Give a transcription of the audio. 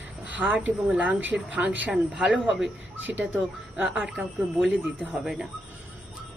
Heart এবং লাংসের function ভালো হবে, সেটা তো আর কাউকে বলে দিতে হবে না।